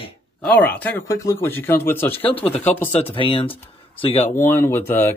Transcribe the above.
All right, I'll take a quick look at what she comes with. So she comes with a couple sets of hands. So you got one with